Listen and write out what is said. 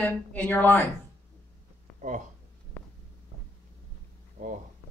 In your life. Oh. Oh.